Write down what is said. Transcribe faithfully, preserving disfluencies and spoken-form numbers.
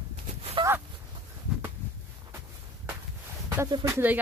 Ah! That's it for today, guys.